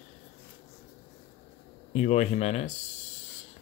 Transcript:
Eloy Jimenez.